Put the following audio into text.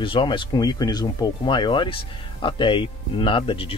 Visual, mas com ícones um pouco maiores. Até aí nada de